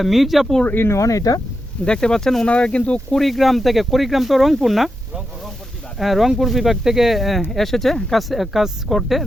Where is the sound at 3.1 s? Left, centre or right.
Centre.